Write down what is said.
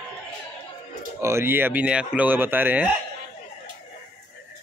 और ये अभी नया खुला हुआ बता रहे हैं।